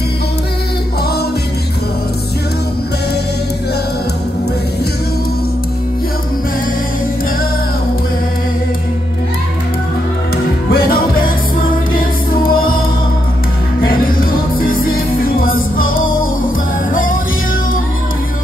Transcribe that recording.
Only, only because you made a way. You made a way. When our backs were against the wall and it looked as if it was over, Lord, you.